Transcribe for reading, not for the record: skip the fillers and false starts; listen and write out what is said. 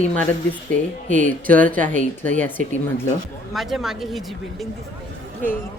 इमारत दिसते, हे चर्च आहे इथलं, या सिटीमधलं. माझ्या मागे ही जी बिल्डिंग दिसते, हे.